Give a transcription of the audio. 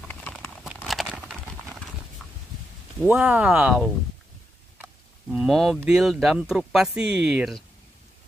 Wow, mobil dump truk pasir.